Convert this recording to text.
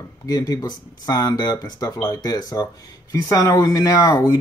Getting people signed up and stuff like that. So if you sign up with me now, we